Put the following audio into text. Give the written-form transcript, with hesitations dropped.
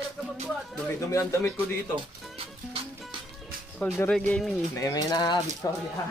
Dumi-dumi ang damit ko dito. Corduroy Gaming eh. Meme na, Victoria.